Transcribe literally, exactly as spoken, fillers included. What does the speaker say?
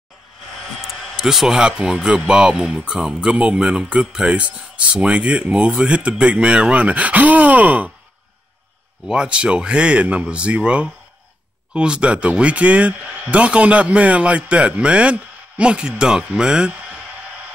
This will happen when good ball movement come. Good momentum, good pace. Swing it, move it, hit the big man running. Huh! Watch your head, number zero. Who's that, The Weeknd? Dunk on that man like that, man. Monkey dunk, man.